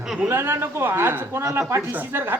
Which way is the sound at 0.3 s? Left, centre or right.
Right.